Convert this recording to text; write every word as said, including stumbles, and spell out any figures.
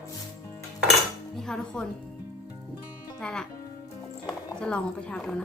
นี่ค่ะทุกคน ได้ละ จะลองไปทาดูนะ